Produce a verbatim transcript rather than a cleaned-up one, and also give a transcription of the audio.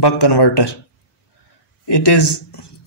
Buck converter. It is.